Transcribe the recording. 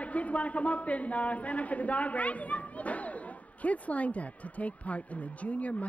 Kids want to come up and sign up for the dog race. Kids lined up to take part in the Junior.